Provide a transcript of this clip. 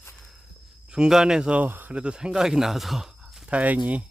중간에서 그래도 생각이 나서 다행히.